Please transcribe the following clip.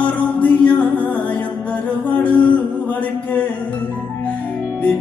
روندیاں اندر وڑ وڑ کے۔